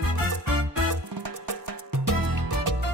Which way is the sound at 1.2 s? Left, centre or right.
Right.